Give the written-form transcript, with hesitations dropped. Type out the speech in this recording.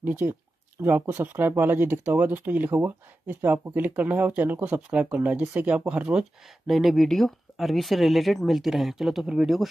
नीचे जो आपको सब्सक्राइब वाला ये दिखता होगा दोस्तों, ये लिखा हुआ, इस पर आपको क्लिक करना है और चैनल को सब्सक्राइब करना है, जिससे कि आपको हर रोज़ नई नई वीडियो अरबी से रिलेटेड मिलती रहे। चलो तो फिर वीडियो को।